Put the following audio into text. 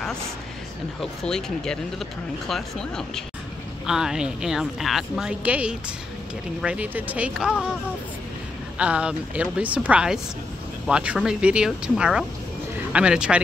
And hopefully can get into the Prime Class Lounge. I am at my gate, getting ready to take off. It'll be a surprise. Watch for my video tomorrow. I'm going to try to